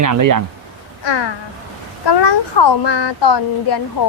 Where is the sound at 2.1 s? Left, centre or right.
Left.